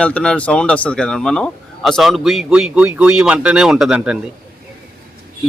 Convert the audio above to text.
వెళ్తున్నారు, సౌండ్ వస్తుంది కదండి మనం, ఆ సౌండ్ గుయ్యి గుయ్యి గుయ్యి గుయ్యి అంటూనే ఉంటుంది అంటండి.